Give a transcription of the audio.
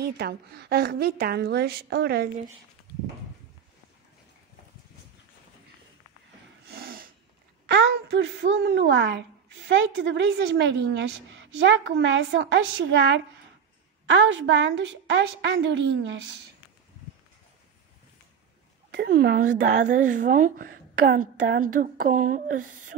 Então, arrebitando as orelhas. Há um perfume no ar, feito de brisas marinhas, já começam a chegar aos bandos as andorinhas. De mãos dadas vão cantando com a